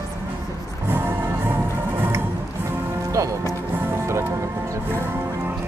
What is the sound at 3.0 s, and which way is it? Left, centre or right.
Music, right.